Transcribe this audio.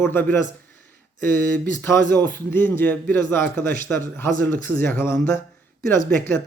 Orada biraz biz taze olsun deyince biraz da arkadaşlar hazırlıksız yakalandı. Biraz beklet.